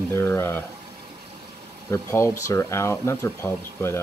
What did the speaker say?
Their pulps are out, not their pulps, but